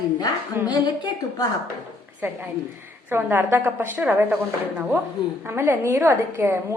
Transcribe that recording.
ಮೇಲಕ್ಕೆ ತುಪ್ಪ ಹಾಕು. ಸರಿ, ಆಯ್ತು. ಸೊ ಒಂದು ಅರ್ಧ ಕಪ್ಪಷ್ಟು ರವೆ ತಗೊಂಡಿದ್ದೀವಿ ನಾವು. ಆಮೇಲೆ ನೀರು ಅದಕ್ಕೆ.